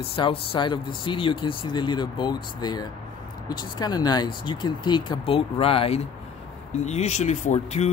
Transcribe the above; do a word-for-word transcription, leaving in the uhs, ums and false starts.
South side of the city, you can see the little boats there, which is kind of nice. You can take a boat ride, usually for two.